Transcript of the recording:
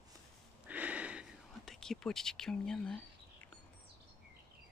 Вот такие почечки у меня на.